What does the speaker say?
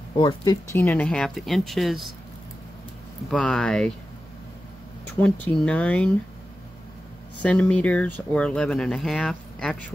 Or 15.5 inches by 29 centimeters or 11.5.